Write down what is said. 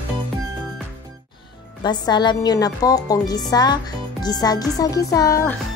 Basta alam nyo na po kung gisa, gisa, gisa, gisa.